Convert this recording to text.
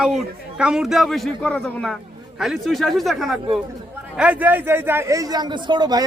Out, কামড় দেওয়া বেশি করা যাবো না, খালি চুইসা চুইসা খানাকবো। এই যে এই যে এই যে এই যে আঙ্গ ছোট ভাই।